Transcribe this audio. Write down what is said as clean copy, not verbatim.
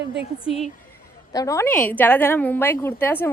দেখেছি, তারপরে অনেক যারা যারা মুম্বাই ঘুরতে আসে।